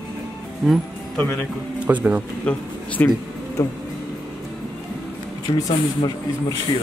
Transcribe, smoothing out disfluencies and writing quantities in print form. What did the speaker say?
Hm? Tam je neko. Ozbiljno? Da, snimi. Tamo. Ću mi sam izmarširati.